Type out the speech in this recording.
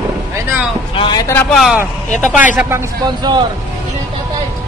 Ayun na. Ah, ito na po. Ito pa, isa pang sponsor.